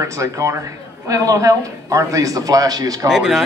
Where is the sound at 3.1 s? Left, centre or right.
Centre.